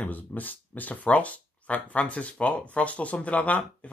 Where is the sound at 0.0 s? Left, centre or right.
Left.